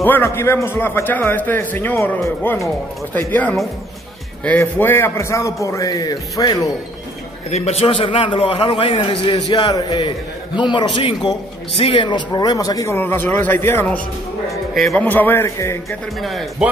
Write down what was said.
Bueno, aquí vemos la fachada de este señor, bueno, este haitiano, fue apresado por Felo de Inversiones Hernández, lo agarraron ahí en el residencial número 5. Siguen los problemas aquí con los nacionales haitianos. Vamos a ver en qué termina esto.